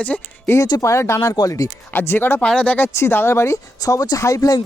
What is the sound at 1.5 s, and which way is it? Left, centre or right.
Speech, left.